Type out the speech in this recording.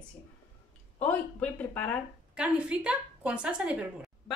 Hoy voy a preparar carne frita con salsa de verdura.